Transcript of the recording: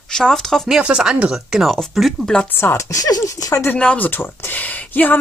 Scharf drauf. Nee, auf das andere. Genau, auf Blütenblatt zart. Ich fand den Namen so toll. Hier haben